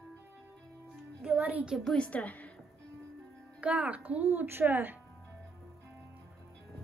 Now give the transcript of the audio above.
Говорите быстро. Как лучше?